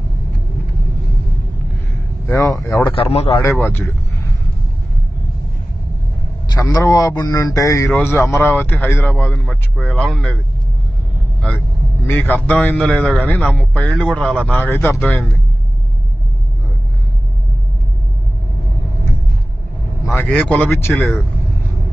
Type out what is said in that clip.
ఏమో ఎవడ కర్మకు ఆడే బాధ్యుడు. చంద్రబాబు ఉంటే ఈరోజు అమరావతి హైదరాబాద్ని మర్చిపోయేలా ఉండేది. అది మీకు అర్థమైందో లేదో కానీ నా 30 ఏళ్ళు కూడా రాలా, నాకైతే అర్థమైంది. నాకే కులపిచ్చి లేదు.